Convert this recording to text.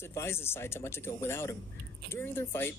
Advises Saitama to go without him. During their fight,